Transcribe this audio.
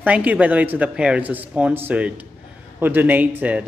Thank you, by the way, to the parents who sponsored, who donated.